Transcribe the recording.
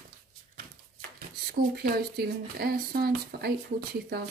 Scorpios dealing with air signs for April 2000.